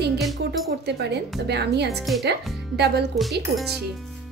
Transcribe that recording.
Single কোটও করতে পারেন, তবে আমি আজকে এটা ডাবল কোটই করছি।